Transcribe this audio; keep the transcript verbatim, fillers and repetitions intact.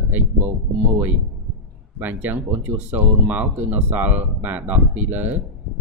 x បូកមួយ។ បាទអញ្ចឹងបងប្អូនជួសសូន្យមកគឺនៅសល់បាទដកពីរលើ